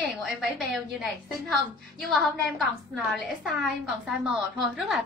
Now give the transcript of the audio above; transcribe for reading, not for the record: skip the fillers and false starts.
Một em váy beo như này xinh không? Nhưng mà hôm nay em còn lẻ size, em còn size M thôi, rất là.